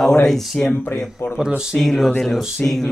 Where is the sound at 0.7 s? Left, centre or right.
Left.